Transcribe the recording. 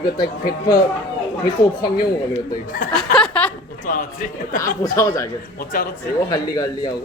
이거 딱 100% 황영호가 그렸다 이거. 어찌 알았지? 딱 보자마자 알겠어. 어찌 알았지? 이거 할리갈리하고.